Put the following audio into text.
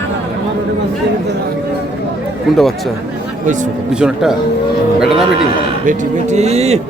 কোনটা বাচ্চা? ওই ছোট। পিছনেরটা বেটা না বেটি? বেটি, বেটি।